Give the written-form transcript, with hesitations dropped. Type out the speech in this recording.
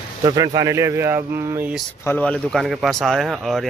तो friend finally अभी हम इस फल वाले दुकान के पास आए हैं और।